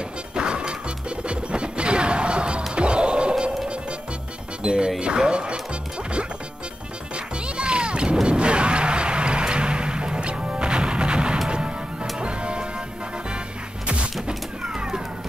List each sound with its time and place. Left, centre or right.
0.3 s smash: right
0.8 s music: right
4.6 s speech: centre
7.4 s music: right
14.2 s a sound: centre